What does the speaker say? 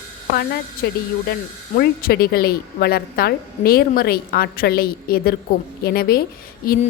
பணச்செடியுடன் முள் செடிகளை வளர்த்தால் நேர்மறை ஆற்றலை எதிர்க்கும். எனவே இந்த.